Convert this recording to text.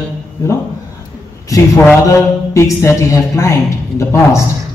3-4 other peaks that he have climbed in the past.